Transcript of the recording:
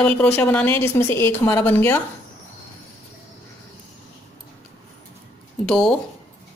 Double crochet बनाने हैं, जिसमें से एक हमारा बन गया, 2।